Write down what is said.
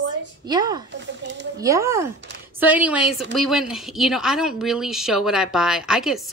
Yeah. Yeah. So anyways, we went, you know, I don't really show what I buy. I get